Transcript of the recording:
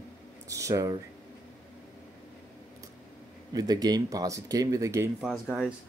Sir, with the Game Pass. It came with a Game Pass, guys.